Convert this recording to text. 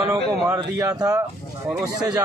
को मार दिया था और उससे।